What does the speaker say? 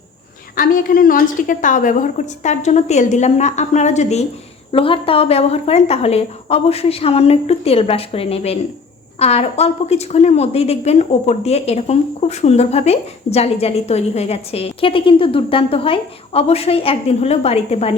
আমি এখানে ননস্টিকের তাওয়া ব্যবহার করছি, তার জন্য তেল দিলাম না। আপনারা যদি লোহার তাওয়া ব্যবহার করেন তাহলে অবশ্যই সামান্য একটু তেল ব্রাশ করে নেবেন। আর অল্প কিছুক্ষণের মধ্যেই দেখবেন ওপর দিয়ে এরকম খুব সুন্দরভাবে জালি জালি তৈরি হয়ে গেছে। খেতে কিন্তু দুর্দান্ত হয়। অবশ্যই একদিন হলেও বাড়িতে বানিয়ে।